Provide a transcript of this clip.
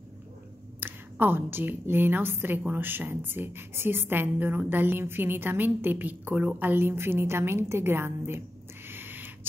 Oggi le nostre conoscenze si estendono dall'infinitamente piccolo all'infinitamente grande.